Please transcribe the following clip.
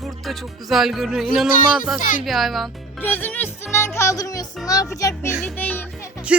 Kurt da çok güzel görünüyor. İnanılmaz asil bir hayvan. Gözünü üstünden kaldırmıyorsun. Ne yapacak belli değil.